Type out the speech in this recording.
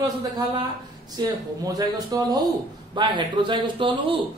ଦେଖାହେଲା, ସେ ହୋମୋଜାଇଗସ୍ ଟଲ୍ ହଉ ବା ହେଟ୍ରୋଜାଇଗସ୍ ଟଲ୍ ହଉ।